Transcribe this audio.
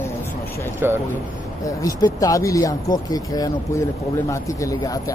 Sono scelte poi rispettabili, ancorché creano poi delle problematiche legate.